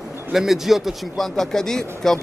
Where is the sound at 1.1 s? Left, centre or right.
Centre.